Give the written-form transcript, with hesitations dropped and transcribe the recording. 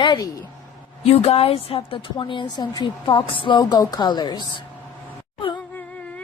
Ready. You guys have the 20th Century Fox logo colors.